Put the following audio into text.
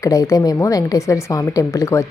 ఇక్కడైతే మేము వెంకటేశ్వర స్వామి టెంపుల్కి.